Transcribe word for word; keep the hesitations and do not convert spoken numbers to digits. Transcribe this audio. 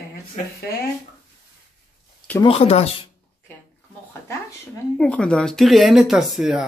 אין ספק. כמו חדש. כן, כמו חדש. ו... כמו חדש. תראי, אין את.